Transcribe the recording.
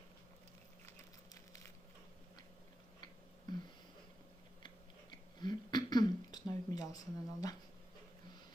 Тут навіть м'яса не треба.